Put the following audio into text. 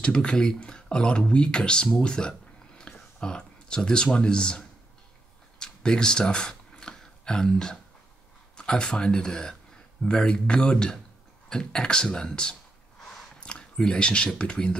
Typically a lot weaker, smoother. So this one is big stuff, and I find it a very good and excellent relationship between the